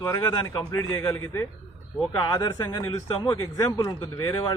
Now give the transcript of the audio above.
త్వరగా దాన్ని కంప్లీట్ చేయగలిగితే ఒక ఆదర్శంగా నిలుస్తాము, ఒక ఎగ్జాంపుల్ ఉంటుంది వేరే.